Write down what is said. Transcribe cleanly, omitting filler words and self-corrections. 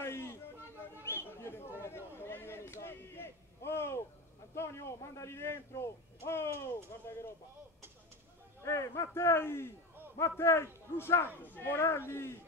Via dentro la porta, Vanilla Losani. Oh, Antonio, mandali dentro. Oh, guarda che roba. Mattei, Mattei, Luciano, Morelli.